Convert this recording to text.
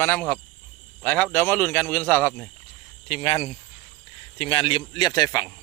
มานำครับ ไปครับเดี๋ยวมาลุ้นกันมื้อเช้าครับนี่ ทีมงานเลียบชายฝั่ง